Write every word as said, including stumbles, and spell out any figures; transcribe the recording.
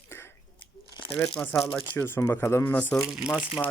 Evet Masal, açıyorsun bakalım nasıl? Masmavi.